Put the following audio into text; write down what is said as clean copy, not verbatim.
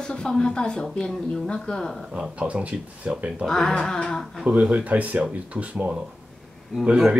是放它大小便有那个。啊，跑上去小便大便。会不会太小？It's too small 了？ No.